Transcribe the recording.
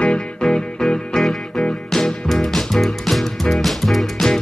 (no speech)